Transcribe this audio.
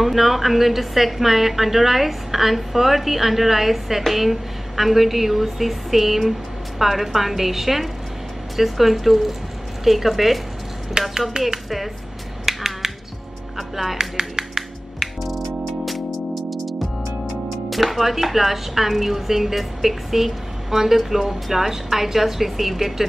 Now I'm going to set my under eyes, and for the under eye setting, I'm going to use the same powder foundation. Just going to take a bit, dust off the excess and apply underneath. For the blush, I'm using this Pixi On The Glow blush. I just received it today.